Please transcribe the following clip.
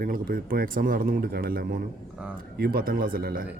കാര്യങ്ങളൊക്കെ ഇപ്പോൾ എക്സാം നടന്നുകൊണ്ട് കാണല്ലേ മോനും? ഈ 10ാം ക്ലാസ് അല്ലേ?